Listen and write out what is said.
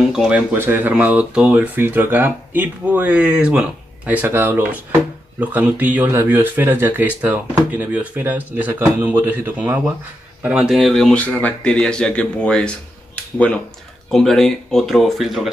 Como ven, pues he desarmado todo el filtro acá. Y pues bueno, he sacado los canutillos, las bioesferas, ya que esta tiene bioesferas. Le he sacado en un botecito con agua para mantener, digamos, esas bacterias, ya que pues bueno, compraré otro filtro.